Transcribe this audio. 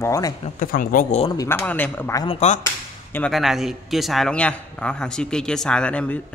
Vỏ này, cái phần vỏ gỗ nó bị mất anh em, ở bãi không có. Nhưng mà cái này thì chưa xài luôn nha. Đó, hàng siêu kỳ chưa xài thì anh em.